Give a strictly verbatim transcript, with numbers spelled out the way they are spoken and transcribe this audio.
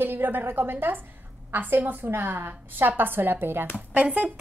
¿Qué libro me recomendás? Hacemos una ya pasó la pera. Pensé.